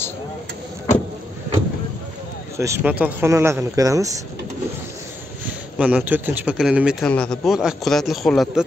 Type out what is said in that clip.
Xo'sh, motorxonalarini ko'ramiz. Mana 4-поколение metanlari bor, akkuratni holatda.